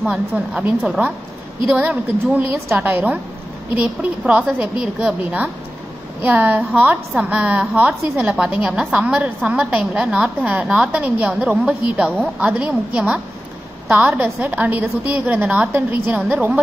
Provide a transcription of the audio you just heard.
Monsoon அப்படின்னு சொல்கிறோம். இது வந்து நமக்கு ஜூன்லேயும் ஸ்டார்ட் ஆயிரும். இது எப்படி ப்ராசஸ் எப்படி இருக்குது அப்படின்னா, ஹாட் சீசனில் பார்த்தீங்க அப்படின்னா சம்மர் டைமில் நார்த்தன் இந்தியா வந்து ரொம்ப ஹீட் ஆகும். அதுலேயும் முக்கியமாக தார் டெசர்ட் அண்ட் இதை சுற்றி இருக்கிற இந்த நார்த்தன் ரீஜன் வந்து ரொம்ப